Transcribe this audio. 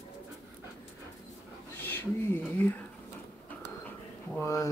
She was.